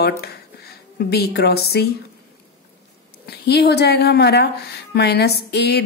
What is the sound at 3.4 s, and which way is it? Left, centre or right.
A woman's voice, left.